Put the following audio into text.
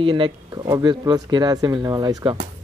ये नेक obvious plus घेरा ऐसे मिलने वाला है इसका।